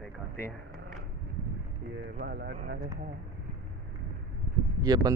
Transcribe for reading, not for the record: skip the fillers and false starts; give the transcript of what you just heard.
दिखाते हैं। ये वाला घर है, ये बंद।